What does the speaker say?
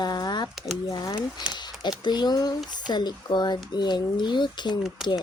Ayan. Ito yung sa likod. Ayan, you can get.